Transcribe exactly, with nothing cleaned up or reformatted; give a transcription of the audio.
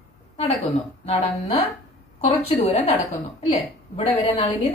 നടക്കുന്നു. നടന്ന് കുറച്ചു ദൂരം നടക്കുന്നു, അല്ലേ? ഇവിടെ വരെ നളിനി.